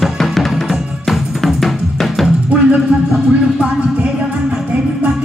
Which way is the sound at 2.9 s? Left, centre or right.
Centre.